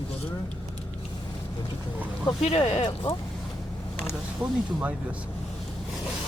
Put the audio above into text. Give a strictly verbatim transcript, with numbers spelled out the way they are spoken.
이거를 왼쪽 쪽으로. 그거 필요해요, 이거? 아, 나 손이 좀 많이 비었어.